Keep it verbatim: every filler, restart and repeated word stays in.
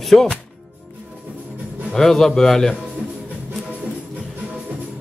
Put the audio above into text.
Все. Разобрали.